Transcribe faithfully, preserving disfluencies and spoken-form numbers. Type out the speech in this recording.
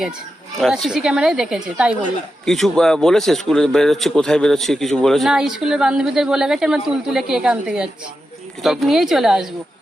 গেছে। ওরা সিসি ক্যামেরায় দেখেছে, তাই বললো। কিছু আহ, বলেছে স্কুলে বেরোচ্ছে, কোথায় বেরোচ্ছে, কিছু বলেছে? না, স্কুলের বান্ধবীদের বলে গেছে আমরা তুলতুলে কেক আনতে যাচ্ছি, কেক নিয়েই চলে আসবো।